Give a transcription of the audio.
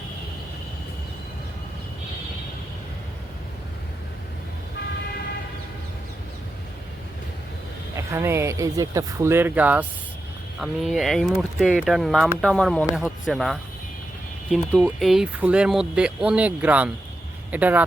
এখানে এই যে একটা ফুলের গাছ, আমি এই মুহূর্তে এটার নামটা আমার মনে হচ্ছে না, কিন্তু এই ফুলের মধ্যে অনেক গ্রান। এটা।